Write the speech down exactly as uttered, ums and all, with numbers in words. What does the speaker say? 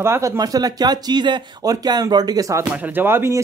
नज़ाकत माशाल्लाह क्या चीज़ है और क्या एम्ब्रॉयडरी के साथ माशाल्लाह, जवाब ही नहीं है।